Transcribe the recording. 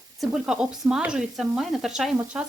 Цибулька обсмажується, ми не втрачаємо час.